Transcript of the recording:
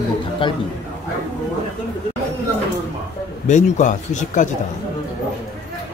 닭갈비. 메뉴가 수십 가지다.